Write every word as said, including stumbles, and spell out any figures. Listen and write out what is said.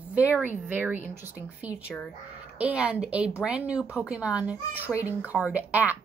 Very, very interesting feature, and a brand new Pokemon trading card app.